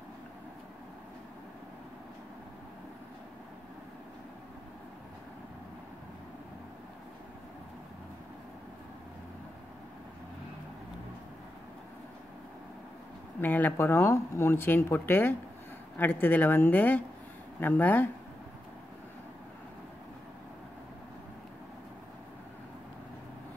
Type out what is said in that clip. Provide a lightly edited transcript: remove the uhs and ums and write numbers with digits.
மேலே போகிறோம், 3 செயின் போட்டு அடுத்ததில் வந்து நம்ம.